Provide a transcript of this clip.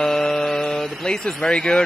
The place is very good.